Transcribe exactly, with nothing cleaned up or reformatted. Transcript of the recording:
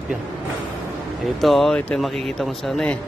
Yun. Ito, oh, ito yung makikita mo sa ano eh.